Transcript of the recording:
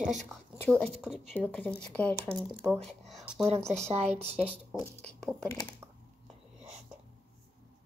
Two S clips because I'm scared from the both one of the sides just keep opening.